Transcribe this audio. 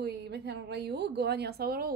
مثلا ريوق واني اصوره.